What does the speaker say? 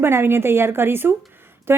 બનાવીને તૈયાર કરીશું. તો